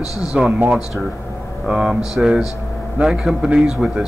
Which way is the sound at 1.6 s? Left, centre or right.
Centre.